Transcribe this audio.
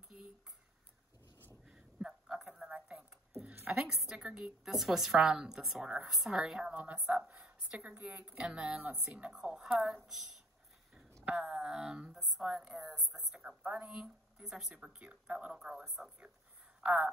Geek. No, okay, and then I think Sticker Geek, this was from this order. Sorry, I'm all messed up. Sticker Geek, and then let's see, Nicole Hutch. This one is the Sticker Bunny. These are super cute. That little girl is so cute.